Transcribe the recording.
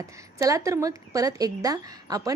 चला तर मग परत एकदा आपण.